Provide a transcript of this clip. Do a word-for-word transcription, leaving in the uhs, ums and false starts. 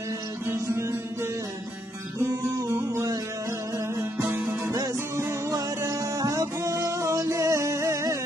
Dijmin duweye. Bezwere hevale.